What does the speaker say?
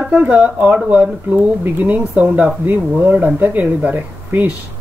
Circle the odd one clue beginning sound of the word ಅಂತ ಕೇಳಿದ್ದಾರೆ. Fish.